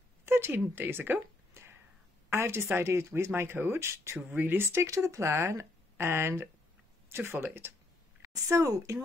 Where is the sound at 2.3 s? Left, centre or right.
Right.